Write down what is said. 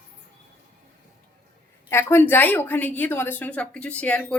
এখন যাই, ওখানে গিয়ে তোমাদের সঙ্গে সবকিছু শেয়ার করব।